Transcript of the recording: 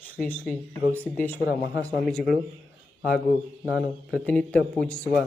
ಶ್ರೀ ಶ್ರೀ ಗವಿಸಿದ್ದೇಶ್ವರ ಮಹಾಸ್ವಾಮೀಜಿಗಳು ಹಾಗೂ ನಾನು ಪ್ರತಿನಿತ್ಯ ಪೂಜಿಸುವ.